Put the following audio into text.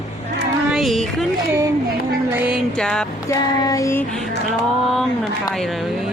ให้ขึ้นเพลงเลงจับใจ ร้องนำไปเลย